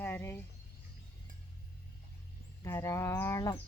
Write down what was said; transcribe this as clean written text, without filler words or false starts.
ധാരാളം.